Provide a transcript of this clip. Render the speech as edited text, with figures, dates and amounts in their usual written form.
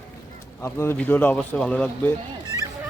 আপনাদের ভিডিওটা অবশ্যই ভালো লাগবে।